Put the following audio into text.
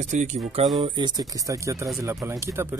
Estoy equivocado, este que está aquí atrás de la palanquita, pero